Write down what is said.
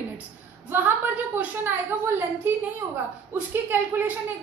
Minutes. वहां पर जो क्वेश्चन आएगा वो लेंथी नहीं होगा, उसकी कैलकुलेशन एक।